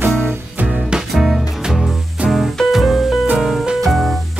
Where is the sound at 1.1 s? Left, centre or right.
Centre.